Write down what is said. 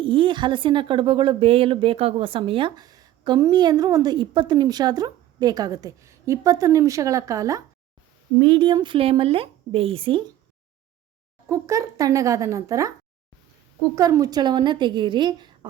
ಈ ಹಲಸಿನ ಕಡುಬುಗಳು ಬೇಯಲು ಬೇಕಾಗುವ ಸಮಯ ಕಮ್ಮಿ ಅಂದರೂ ಒಂದು 20 ನಿಮಿಷ ಆದರೂ ಬೇಕಾಗುತ್ತೆ. 20 ನಿಮಿಷಗಳ ಕಾಲ ಮೀಡಿಯಮ್ ಫ್ಲೇಮಲ್ಲೇ ಬೇಯಿಸಿ. ಕುಕ್ಕರ್ ತಣ್ಣಗಾದ ನಂತರ ಕುಕ್ಕರ್ ಮುಚ್ಚಳವನ್ನು ತೆಗೆಯಿರಿ.